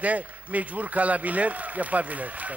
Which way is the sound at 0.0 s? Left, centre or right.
Right.